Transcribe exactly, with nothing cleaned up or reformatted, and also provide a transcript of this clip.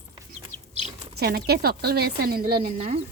చెనక్కాయ తొక్కలు వేసాను ఇందులో నిన్న.